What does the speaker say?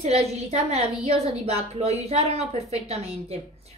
E l'agilità meravigliosa di Buck lo aiutarono perfettamente.